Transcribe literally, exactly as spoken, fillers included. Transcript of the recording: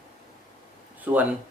ส่วน